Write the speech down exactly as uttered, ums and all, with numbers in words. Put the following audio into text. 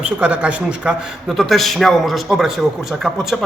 Przykład jakaś nóżka, no to też śmiało możesz obrać tego kurczaka, potrzeba.